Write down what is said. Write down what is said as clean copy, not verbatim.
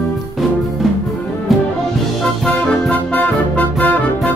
(no speech)